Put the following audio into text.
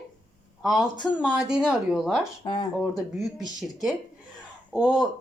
Altın madeni arıyorlar. Ha. Orada büyük bir şirket. O